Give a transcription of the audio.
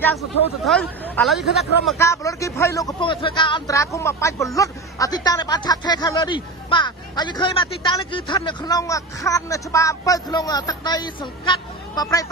យ៉ាងសន្ធោសន្ធៅឥឡូវនេះឃើញថាក្រុមការពលរដ្ឋគេភ័យលោកកំពុងតែធ្វើការអន្តរាគមន៍មកបាច់ពលរដ្ឋទីតាំងដែលបានឆាប់ឆេះខាងលើនេះបាទហើយយើងឃើញបាទទីតាំងនេះគឺស្ថិតនៅក្នុងខណ្ឌច្បារអំពៅក្នុងទឹកដីសង្កាត់បាទព្រៃ។